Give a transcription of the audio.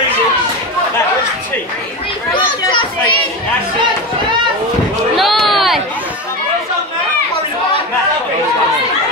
Matt, where's the tea? That's it. Nice.